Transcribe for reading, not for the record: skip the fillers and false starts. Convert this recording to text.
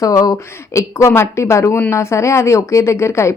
So ఎక్కువ మట్టి బరువు ఉన్నా సరే అది ఒకే దగ్గరికి.